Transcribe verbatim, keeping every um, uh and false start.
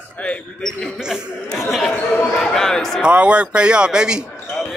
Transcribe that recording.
Hey, we did. They got it. Hard work pay off, baby.